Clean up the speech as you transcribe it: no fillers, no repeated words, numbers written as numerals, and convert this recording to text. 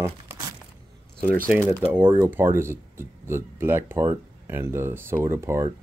So they're saying that the Oreo part is the black part and the soda part.